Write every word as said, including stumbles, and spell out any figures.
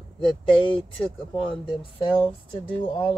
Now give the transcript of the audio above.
that they took upon themselves to do all.